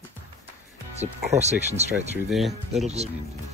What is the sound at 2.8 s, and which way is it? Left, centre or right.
Speech, centre.